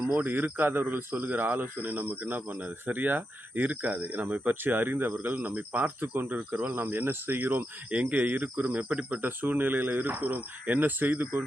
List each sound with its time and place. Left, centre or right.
0.1 s speech: right